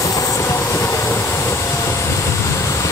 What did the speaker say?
(no speech)